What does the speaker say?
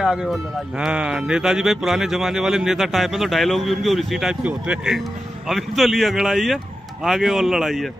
आगे और लड़ाई है। हाँ नेताजी भाई पुराने जमाने वाले नेता टाइप है, तो डायलॉग भी उनके और इसी टाइप के होते हैं। अभी तो लिया लड़ाई है, आगे और लड़ाई है।